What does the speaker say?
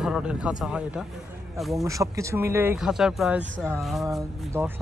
রডের খাঁচা হয় এটা। এবং সব কিছু মিলে এই খাঁচার প্রাইস 10।